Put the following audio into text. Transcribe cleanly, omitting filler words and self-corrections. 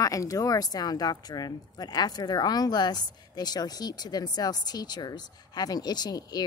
Endure sound doctrine, but after their own lusts they shall heap to themselves teachers, having itching